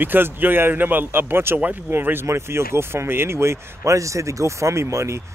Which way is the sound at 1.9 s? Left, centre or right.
Right.